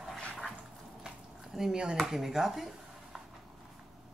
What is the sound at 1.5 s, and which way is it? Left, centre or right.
Speech, centre.